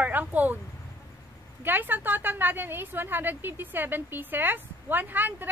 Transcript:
Ang code. Guys, ang total natin is 157 pieces. 100.